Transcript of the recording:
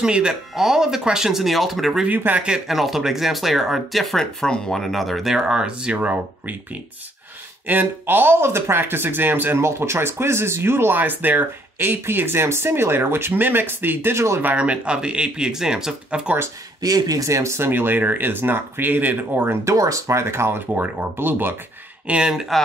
Me that all of the questions in the Ultimate Review Packet and Ultimate Exam Slayer are different from one another. There are zero repeats. And all of the practice exams and multiple choice quizzes utilize their AP Exam Simulator, which mimics the digital environment of the AP exams. Of course, the AP Exam Simulator is not created or endorsed by the College Board or Bluebook. And